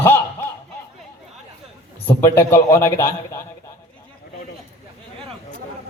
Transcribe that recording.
Super tackle on ಆಗಿದೆ.